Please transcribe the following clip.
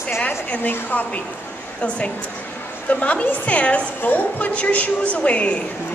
Said, and they copy. They'll say, the mommy says, go put your shoes away.